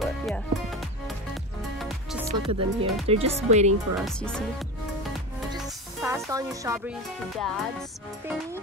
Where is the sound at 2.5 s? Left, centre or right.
Right.